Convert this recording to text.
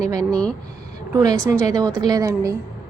ఇవన్నీ 2 డేస్ నుంచి అయితే ఉతకలేదండి.